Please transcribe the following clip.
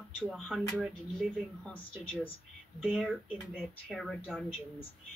To 100 living hostages there in their terror dungeons.